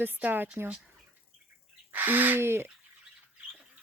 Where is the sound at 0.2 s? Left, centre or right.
Right.